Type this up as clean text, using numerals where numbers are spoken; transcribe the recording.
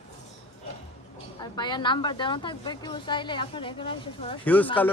আর ভাইয়ার নাম্বার দেওয়া থাকবে, কেউ চাইলে আপনার এখানে এসে সরাসরি হিউজ।